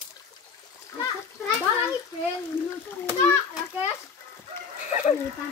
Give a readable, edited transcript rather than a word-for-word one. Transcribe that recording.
Barang ben ya, guys.